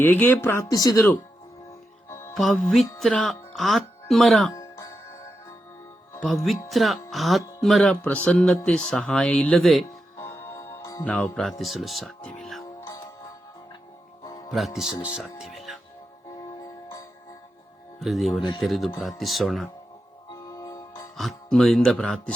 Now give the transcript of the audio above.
ಹೇಗೆ ಪ್ರಾರ್ಥಿಸಿದರು? ಪವಿತ್ರ ಆತ್ಮರ ಪ್ರಸನ್ನತೆ, ಸಹಾಯ ಇಲ್ಲದೆ ನಾವು ಪ್ರಾರ್ಥಿಸಲು ಸಾಧ್ಯವಿಲ್ಲ, ಪ್ರಾರ್ಥಿಸಲು ಸಾಧ್ಯವಿಲ್ಲ. ಹೃದಯವನ್ನು ತೆರೆದು ಪ್ರಾರ್ಥಿಸೋಣ, ಆತ್ಮದಿಂದ ಪ್ರಾರ್ಥಿಸೋಣ.